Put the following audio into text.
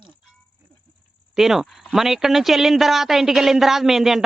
తిను. మనం ఇక్కడ నుంచి వెళ్ళిన తర్వాత, ఇంటికి వెళ్ళిన తర్వాత మేము తింటాం.